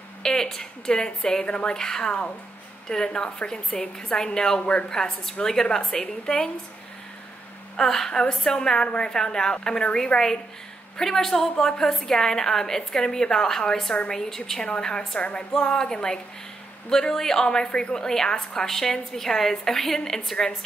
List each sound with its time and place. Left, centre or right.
0.2 s a woman's voice: centre
7.7 s a woman's voice: centre
17.9 s a woman's voice: centre